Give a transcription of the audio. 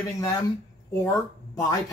Giving them or bypassing.